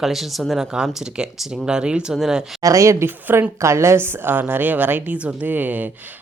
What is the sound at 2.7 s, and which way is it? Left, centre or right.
Speech, right.